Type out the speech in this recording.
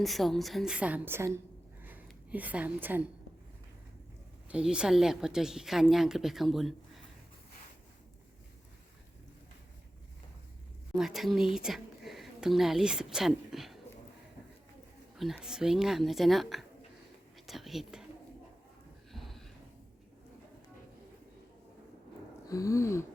สองชั้นสามชั้น นี่สามชั้น จะอยู่ชั้นแรกพอจะขี้คร้านย่างขึ้นไปข้างบน มาทางนี้จ้ะ ตรงหน้า reception พุ่นนะสวยงามนะจ๊ะเนาะ เจ้าเห็ด